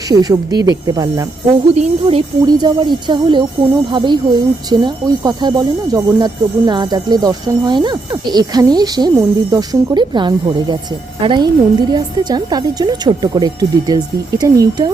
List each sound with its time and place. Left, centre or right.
0.1 s speech: centre
1.7 s speech: right